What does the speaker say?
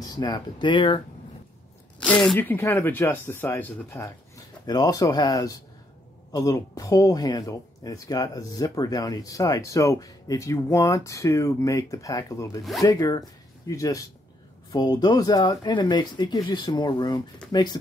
Snap it there, and you can kind of adjust the size of the pack. It also has a little pull handle, and it's got a zipper down each side. So if you want to make the pack a little bit bigger, you just fold those out, and it gives you some more room, makes the